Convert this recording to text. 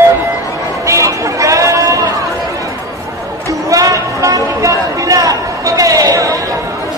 3 2 4 3 9. Oke.